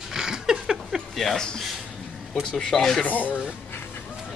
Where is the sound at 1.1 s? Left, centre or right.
Centre.